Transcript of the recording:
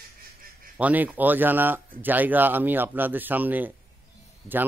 অনেক অজানা জায়গা আমি আপনাদের সামনে জানা।